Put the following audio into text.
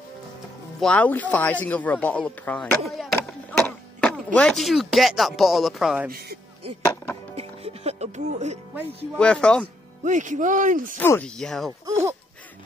Why are we fighting over a bottle of Prime? Where did you get that bottle of Prime? I brought it. Where from? Wakey Wines. Bloody hell.